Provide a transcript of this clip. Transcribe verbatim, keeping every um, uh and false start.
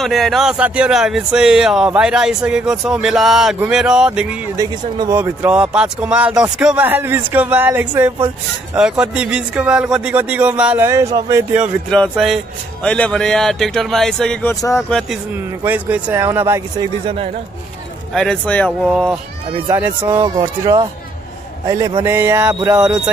भने होइन साथीहरू, हामी चाहिँ बाहिर आइसकेको छौँ मेला घुमेर। देखि देखिसक्नुभयो भित्र पाँचको माल, दसको माल, बिसको माल, एक सय कति बिसको माल, कति कतिको माल है सबै थियो भित्र चाहिँ। अहिले भने यहाँ ट्र्याक्टरमा आइसकेको छ। कति कोही कोही चाहिँ आउन बाँकी छ, एक दुईजना होइन। अहिले चाहिँ अब हामी जानेछौँ घरतिर। अहिले भने यहाँ बुढाहरू चाहिँ।